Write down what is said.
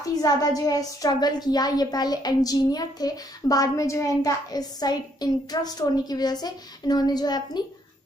काफ़ी ज़्यादा जो है स्ट्रगल किया। ये पहले इंजीनियर थे, बाद में जो है इनका इस साइड इंटरेस्ट होने की वजह से इन्होंने जो है अपनी।